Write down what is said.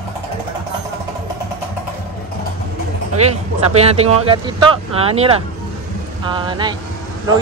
Okey, siapa yang tengok kat TikTok, ni lah. Naik.